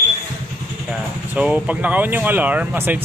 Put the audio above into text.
Yan. So pag naka-on yung alarm, aside